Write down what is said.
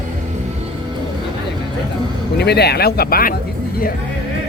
วันนี้ไม่แดกแล้วกลับบ้าน เหี้ย